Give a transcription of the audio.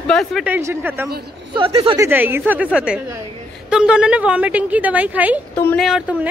बस में टेंशन खत्म, सोते सोते जाएगी, सोते सोते। तुम दोनों ने वॉमिटिंग की दवाई खाई? तुमने और तुमने?